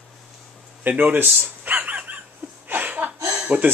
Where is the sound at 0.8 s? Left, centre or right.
Right.